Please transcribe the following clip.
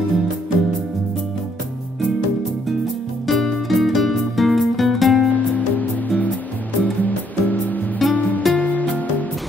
(no speech)